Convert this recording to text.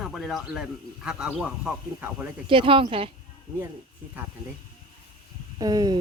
บ่ได้เลาะแล้วหักเอางัวเขาคอกกินข้าวพอแล้วจะ เจ๊ทองใส่ เมียนสีถัดหั่นเด้ เออ